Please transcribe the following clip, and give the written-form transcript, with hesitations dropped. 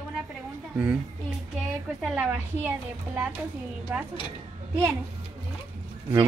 Una pregunta. ¿Y qué cuesta la vajilla de platos y vasos? ¿Tiene? No.